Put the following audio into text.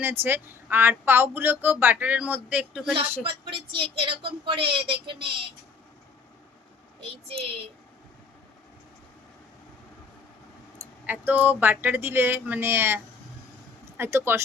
এনেছে। আর পাওগুলোকেও বাটারের মধ্যে একটুখানি লটপট করেছি এরকম করে দেখে নে, এই যে এত বাটার দিলে মানে এত কষ্ট।